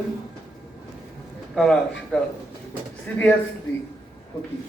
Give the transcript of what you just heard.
তারা সেটা সিরিয়াসলি ক্ষতি।